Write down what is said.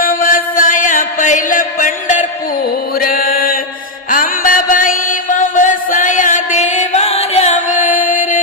वसाया पहिलं पंढरपूर, अंबाबाई वसाया देवाऱ्यावर.